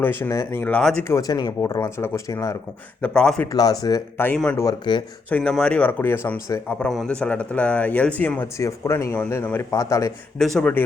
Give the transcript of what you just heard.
நீங்கள் லாஜிக்கை வச்சே நீங்கள் போட்டுடலாம். சில கொஸ்டின்லாம் இருக்கும். இந்த profit loss, time and work, so இந்த மாதிரி வரக்கூடிய சம்ஸு. அப்புறம் வந்து சில இடத்துல எல்சிஎம் ஹெச்சிஎஃப் கூட நீங்கள் வந்து இந்த மாதிரி பார்த்தாலே டிவிசிபிலிட்டி.